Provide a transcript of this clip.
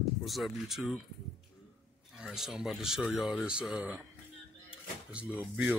What's up, YouTube? All right, so I'm about to show y'all this little build.